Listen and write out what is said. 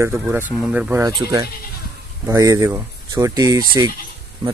तो पूरा समुद्र भरा चुका है भाई। ये देखो छोटी सी।